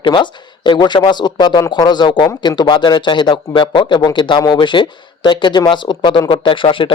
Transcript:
মাছ। এই গুলশা মাছ উৎপাদন খরচও কম, কিন্তু বাজারে চাহিদা ব্যাপক এবং কি দামও বেশি। তো 1 কেজি মাছ উৎপাদন করতে 180 টাকা।